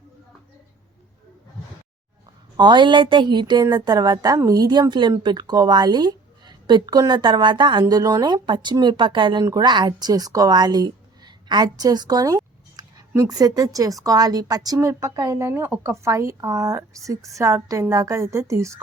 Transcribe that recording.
Oil అయితే heat అయిన తర్వాత మీడియం ఫ్లేమ్ పెట్టుకోవాలి. పెట్టుకున్న తర్వాత అందులోనే పచ్చిమిరపకాయలను కూడా యాడ్ చేసుకోవాలి. యాడ్ చేసుకొని మిక్స్ అయితే చేసుకోవాలి. పచ్చిమిరపకాయలని ఒక 5 or 6 or 10 దాకా అయితే తీసుకోవాలి.